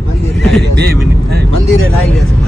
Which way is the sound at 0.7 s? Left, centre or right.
Right.